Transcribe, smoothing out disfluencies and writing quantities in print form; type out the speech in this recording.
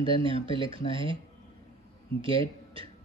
Then यहाँ पे लिखना है गेट।